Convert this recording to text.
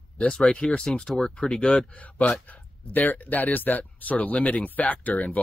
This right here seems to work pretty good, but that is that sort of limiting factor involved.